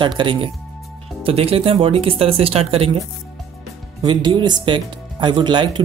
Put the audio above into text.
Start करेंगे। तो देख लेते हैं बॉडी किस तरह से स्टार्ट करेंगे। With due respect I would like to